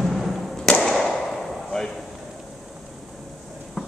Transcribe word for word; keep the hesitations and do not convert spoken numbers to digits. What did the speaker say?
Right.